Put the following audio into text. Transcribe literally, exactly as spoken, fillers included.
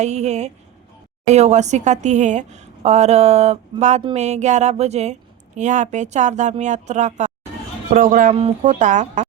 है, योगा सिखाती है और बाद में ग्यारह बजे यहाँ पे चार धाम यात्रा का प्रोग्राम होता।